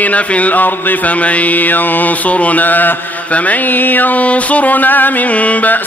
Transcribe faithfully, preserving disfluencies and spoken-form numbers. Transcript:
في الأرض فمن ينصرنا فمن ينصرنا من بأس.